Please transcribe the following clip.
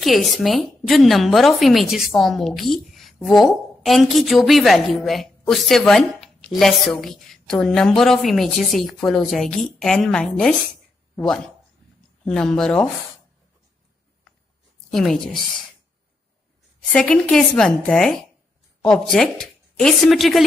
Case में जो number of images form होगी वो n की जो भी वैल्यू है उससे 1 लेस होगी, तो number of images equal हो जाएगी n minus 1 number of images. Second case बनता है ऑब्जेक्ट एसिमेट्रिकली।